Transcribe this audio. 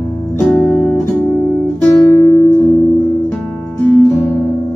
(no speech)